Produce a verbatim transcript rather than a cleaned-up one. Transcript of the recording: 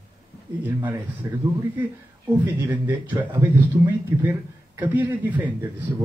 il malessere, dopodiché o vi difendete, cioè avete strumenti per capire e difendervi se